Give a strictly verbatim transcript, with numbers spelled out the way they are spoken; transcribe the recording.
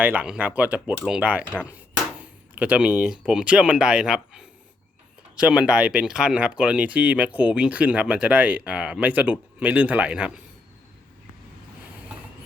หลังนะครับ ก็จะปลดลงได้นะครับ ก็จะมีผมเชื่อมบันไดนะครับ เชื่อมบันไดเป็นขั้นนะครับ กรณีที่แมคโครวิ่งขึ้นครับ มันจะได้อ่าไม่สะดุดไม่ลื่นถลายนะครับ